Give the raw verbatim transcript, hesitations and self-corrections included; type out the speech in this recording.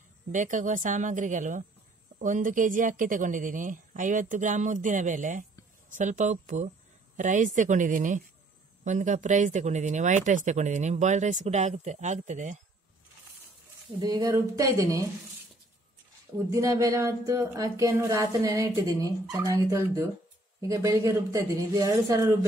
ಬೇಕಾಗುವ ಸಾಮಗ್ರಿಗಳು: ಒಂದು ಕೆ ಜಿ ಅಕ್ಕಿ ತಗೊಂಡಿದ್ದೀನಿ, ಐವತ್ತು ಗ್ರಾಮ್ ಉದ್ದಿನ ಬೇಳೆ, ಸ್ವಲ್ಪ ಉಪ್ಪು, ರೈಸ್ ತಗೊಂಡಿದ್ದೀನಿ, ಒಂದು ಕಪ್ ರೈಸ್ ತಗೊಂಡಿದ್ದೀನಿ, ವೈಟ್ ರೈಸ್ ತಗೊಂಡಿದ್ದೀನಿ, ಬಾಯ್ಲ್ ರೈಸ್ ಕೂಡ ಆಗುತ್ತೆ ಆಗ್ತದೆ. ಇದು ಈಗ ರುಬ್ತಾ ಇದ್ದೀನಿ. ಉದ್ದಿನ ಬೇಳೆ ಮತ್ತು ಅಕ್ಕಿಯನ್ನು ರಾತ್ರಿ ನೆನೆ ಇಟ್ಟಿದ್ದೀನಿ ಚೆನ್ನಾಗಿ ತೊಳೆದು. ಈಗ ಬೆಳಿಗ್ಗೆ ರುಬ್ತಾ ಇದ್ದೀನಿ. ಇದು ಎರಡು ಸಲ ರುಬ್ಬ.